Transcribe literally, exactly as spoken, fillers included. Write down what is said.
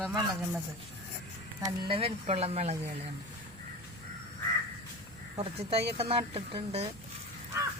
മുളകുന്നത് നല്ല വലിപ്പമുള്ള മുളകുകളാണ്. കുറച്ച് തൈയൊക്കെ നട്ടിട്ടുണ്ട്.